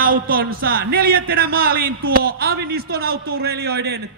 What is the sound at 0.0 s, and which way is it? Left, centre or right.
A man's voice, right.